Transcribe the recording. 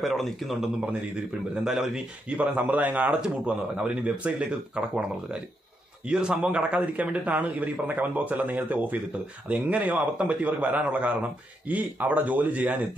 പേരവിടെ നിൽക്കുന്നുണ്ടെന്നും പറഞ്ഞ രീതിയിൽ ഇപ്പോഴും വരുന്നത്. എന്തായാലും അവരിനി ഈ പറയുന്ന സമ്പ്രദായം അടച്ചു പൂട്ടുകയെന്ന് പറയുന്നത്, അവരിനി വെബ്സൈറ്റിലേക്ക് കടക്കുവാണെന്നുള്ളൊരു കാര്യം. ഈ ഒരു സംഭവം കടക്കാതിരിക്കാൻ വേണ്ടിയിട്ടാണ് ഇവർ ഈ പറഞ്ഞ കമന്റ് ബോക്സ് എല്ലാം നേരത്തെ ഓഫ് ചെയ്തിട്ടത്. അതെങ്ങനെയോ അബദ്ധം പറ്റി ഇവർക്ക് വരാനുള്ള കാരണം ഈ അവിടെ ജോലി ചെയ്യാൻ എത്തി.